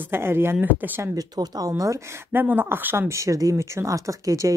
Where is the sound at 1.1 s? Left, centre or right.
Right.